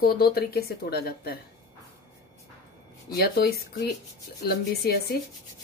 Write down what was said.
को दो तरीके से तोड़ा जाता है, या तो इसकी लंबी सी ऐसी।